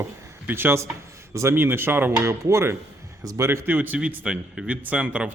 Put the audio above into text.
Під час заміни шарової опори зберегти оцю відстань від центра в